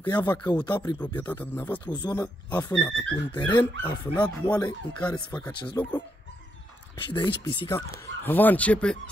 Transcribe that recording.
Că ea va căuta prin proprietatea dumneavoastră o zonă afânată, cu un teren afânat, moale, în care să facă acest lucru. Și de aici pisica va începe.